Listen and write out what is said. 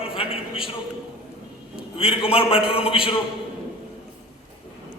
Family ಮುಗಿಸ್ರು, Veer Kumar Patil ಮುಗಿಸ್ರು.